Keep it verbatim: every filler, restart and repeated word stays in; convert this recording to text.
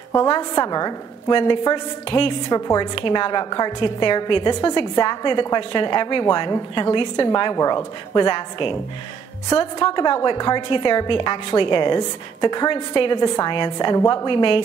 Well, last summer, when the first case reports came out about C A R T therapy, this was exactly the question everyone, at least in my world, was asking. So let's talk about what C A R T therapy actually is, the current state of the science, and what we may